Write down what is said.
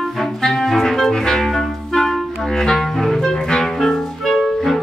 (no speech)